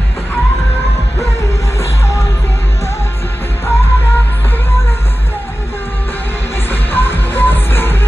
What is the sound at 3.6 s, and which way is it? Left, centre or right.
Music, left.